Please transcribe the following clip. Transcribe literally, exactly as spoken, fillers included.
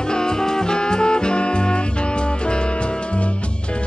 (no speech)